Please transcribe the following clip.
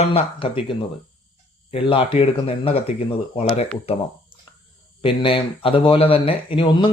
എണ്ണ കത്തിക്കുന്നത്, എള്ളാട്ടിയെടുക്കുന്ന എണ്ണ കത്തിക്കുന്നത് വളരെ ഉത്തമം. പിന്നെ അതുപോലെ തന്നെ ഇനി ഒന്നും